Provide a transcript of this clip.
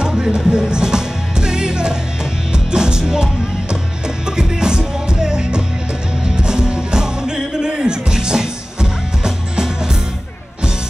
Place. Baby, don't you want me? Look at this on me. My name is. Watch this.